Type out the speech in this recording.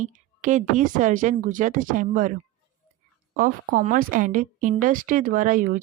કે the Sarjan Gujarat Chamber of Commerce and Industry દ્વારા.